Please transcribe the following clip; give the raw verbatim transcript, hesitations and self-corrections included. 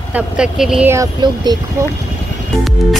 तब तक के लिए आप लोग देखो।